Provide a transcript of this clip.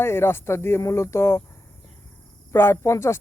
এই রাস্তা দিয়ে মূলত প্রায় 50